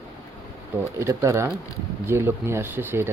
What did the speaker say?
তো এটা তারা যে লোক নিয়ে আসছে সে এটা।